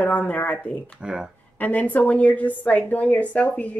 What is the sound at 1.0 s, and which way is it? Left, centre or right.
Speech, centre.